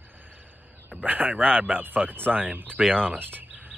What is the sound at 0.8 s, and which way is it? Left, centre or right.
Speech, right.